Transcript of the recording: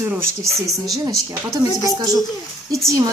Рожки все снежиночки, а потом я тебе скажу, и Тима.